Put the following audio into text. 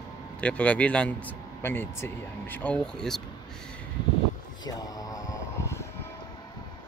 Der sogar WLAN beim ICE eigentlich auch ist. Ja.